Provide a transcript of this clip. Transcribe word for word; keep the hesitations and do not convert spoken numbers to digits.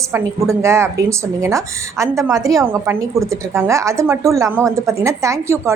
பண்ணி கொடுங்க அப்படின்னு சொன்னீங்கன்னா அந்த மாதிரி அவங்க பண்ணி கொடுத்துட்ருக்காங்க. அது மட்டும் இல்லாமல் வந்து பார்த்திங்கன்னா thank you card.